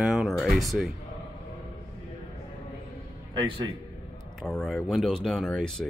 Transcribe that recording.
Down or AC? AC. All right, windows down or AC?